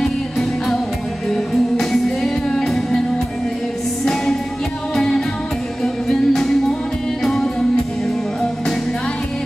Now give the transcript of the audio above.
I wonder who's there and what they've said. Yeah, when I wake up in the morning or the middle of the night.